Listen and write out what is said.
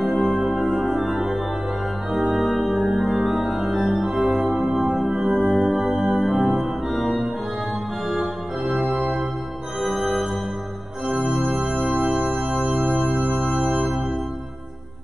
(no speech)